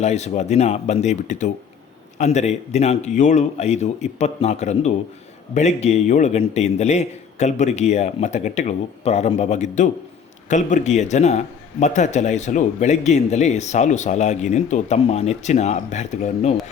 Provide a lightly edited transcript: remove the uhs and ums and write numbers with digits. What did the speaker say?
ಚಲಾಯಿಸುವ ದಿನ ಬಂದೇ ಬಿಟ್ಟಿತು. ಅಂದರೆ ದಿನಾಂಕ 7/5/24ರಂದು ಬೆಳಗ್ಗೆ 7 ಗಂಟೆಯಿಂದಲೇ ಕಲಬುರಗಿಯ ಮತಗಟ್ಟೆಗಳು ಪ್ರಾರಂಭವಾಗಿದ್ದು, ಕಲಬುರಗಿಯ ಜನ ಮತ ಚಲಾಯಿಸಲು ಬೆಳಗ್ಗೆಯಿಂದಲೇ ಸಾಲು ಸಾಲಾಗಿ ನಿಂತು ತಮ್ಮ ನೆಚ್ಚಿನ ಅಭ್ಯರ್ಥಿಗಳನ್ನು.